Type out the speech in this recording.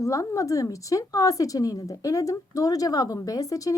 Kullanmadığım için A seçeneğini de eledim. Doğru cevabım B seçeneği.